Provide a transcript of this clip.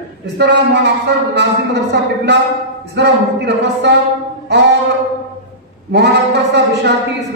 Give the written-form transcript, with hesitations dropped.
इस तरह मौलाना अफसर नाज़िम मदरसा पिपला, इस तरह मुफ्ती रफ़त साहब और मौलाना अकबर साहब इशाती।